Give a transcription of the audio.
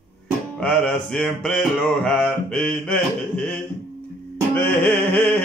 Para siempre los jardines.